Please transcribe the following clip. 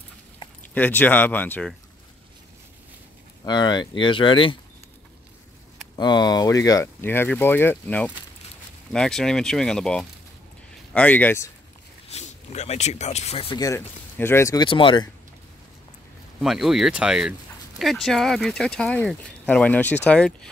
Good job, Hunter. All right, you guys ready? Oh, what do you got? Do you have your ball yet? Nope. Max, you're not even chewing on the ball. All right, you guys. I got my treat pouch before I forget it. You guys ready? Let's go get some water. Come on. Ooh, you're tired. Good job. You're so tired. How do I know she's tired?